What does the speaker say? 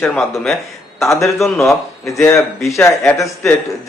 মাধ্যমে, তাদের জন্য যে ভিসা অ্যাটেস্টেড।